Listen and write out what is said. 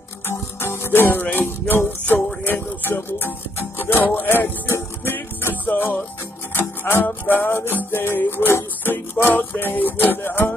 There ain't no short handle shovels, no axes, picks, or saws. I'm bound to stay where you sleep all day with a